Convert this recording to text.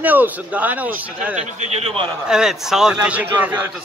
Ne olsun, daha ne olsun. Evet. De geliyor bu arada. Evet, sağ ol, teşekkür ederim.